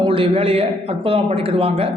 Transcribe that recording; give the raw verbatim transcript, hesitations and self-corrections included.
உங்களுடைய வேலையை அற்புதமாக பண்ணிக்கிடுவாங்க.